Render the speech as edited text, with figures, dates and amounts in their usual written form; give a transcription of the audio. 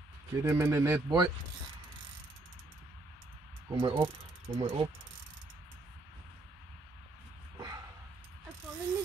Get him in the net, boy. Kom maar op, kom maar op. I fall in the